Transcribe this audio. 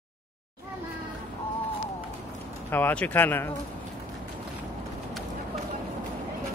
好啊，去看啊。